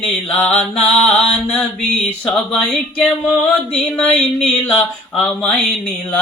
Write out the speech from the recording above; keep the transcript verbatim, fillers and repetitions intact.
নিলা না নবী, সবাইকে মদিনায় নিলা, আমায় নিলা।